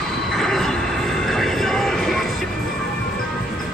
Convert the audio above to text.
カイザーフラッシュ。